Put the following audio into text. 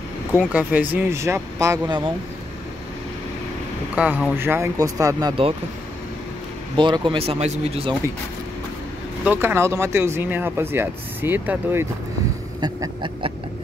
Com o cafezinho já pago na mão, o carrão já encostado na doca. Bora começar mais um videozão aí do canal do Mateuzinho, né, rapaziada? Cê tá doido?